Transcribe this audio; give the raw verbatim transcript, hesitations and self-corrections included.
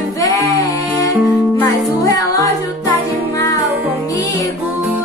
Ver, mas o relógio tá de mal comigo.